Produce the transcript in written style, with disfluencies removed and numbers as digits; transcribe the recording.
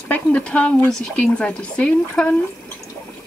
Becken getan, wo sie sich gegenseitig sehen können.